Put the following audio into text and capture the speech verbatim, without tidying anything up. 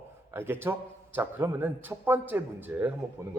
알겠죠? 자, 그러면은 첫 번째 문제 한번 보는 거예요.